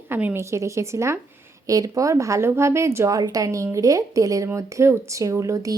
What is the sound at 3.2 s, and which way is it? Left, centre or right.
A woman's voice, right.